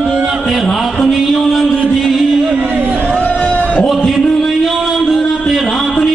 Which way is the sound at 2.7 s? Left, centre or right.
Right.